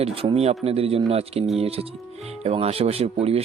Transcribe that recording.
জমি আপনাদের জন্য আজকে নিয়ে এসেছি এবং আশেপাশের পরিবেশ।